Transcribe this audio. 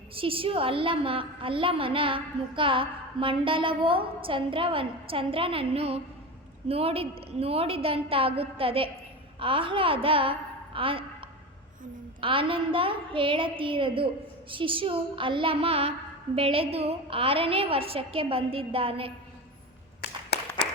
ಶಿಶು ಅಲ್ಲಮನ ಮುಖ ಮಂಡಲವೋ ಚಂದ್ರನನ್ನು ನೋಡಿದಂತಾಗುತ್ತದೆ. ಆಹ್ಲಾದ ಆನಂದ ಹೇಳತೀರದು. ಶಿಶು ಅಲ್ಲಮ ಬೆಳೆದು 6ನೇ ವರ್ಷಕ್ಕೆ ಬಂದಿದ್ದಾನೆ.